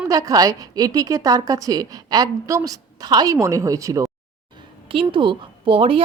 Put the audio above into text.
দেখায় এটিকে তার কাছে একদম স্থায়ী মনে হয়েছিল, কিন্তু পরে।